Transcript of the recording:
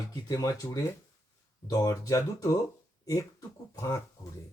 পালকিতে মা চড়ে, দরজা দুটো একটুকু ফাঁক করে।